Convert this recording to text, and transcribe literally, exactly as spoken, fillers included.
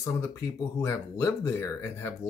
Some of the people who have lived there and have